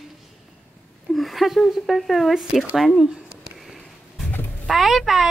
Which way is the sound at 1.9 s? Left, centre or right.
Centre.